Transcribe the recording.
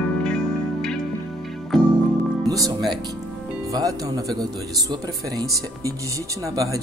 No seu Mac, vá até o navegador de sua preferência e digite na barra de